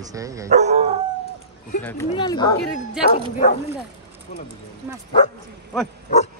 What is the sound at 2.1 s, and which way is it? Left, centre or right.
Speech, centre.